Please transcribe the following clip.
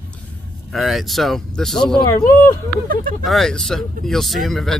All right, so this is a little... All right, so you'll see him eventually.